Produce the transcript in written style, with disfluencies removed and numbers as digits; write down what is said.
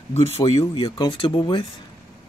Good for you, you're comfortable with.